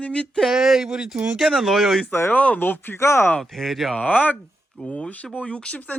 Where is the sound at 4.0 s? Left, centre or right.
Left.